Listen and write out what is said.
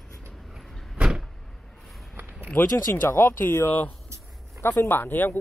Với chương trình trả góp thì các phiên bản thì em cũng